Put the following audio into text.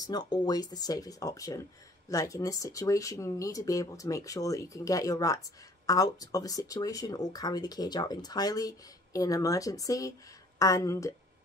It's not always the safest option. Like in this situation, you need to be able to make sure that you can get your rats out of a situation or carry the cage out entirely in an emergency. And